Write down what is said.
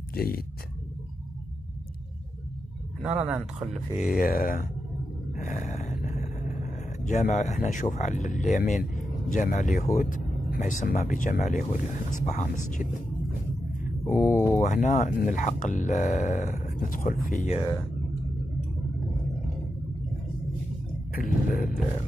جيد. هنا رانا ندخل في جامع. هنا نشوف على اليمين جامع اليهود، ما يسمى بجامع اليهود، الآن أصبح مسجد. وهنا نلحق ندخل في.